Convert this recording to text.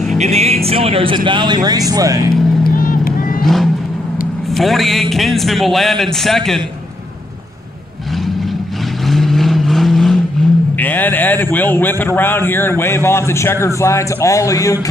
In the 8 cylinders at Valley Raceway. 48 Kinsman will land in second. And Ed will whip it around here and wave off the checkered flag to all of you.